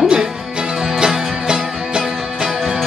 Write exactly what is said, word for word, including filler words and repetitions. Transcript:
ね。